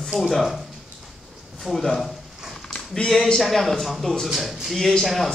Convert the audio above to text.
负的 VA 向量的长度是谁？VA 向量的。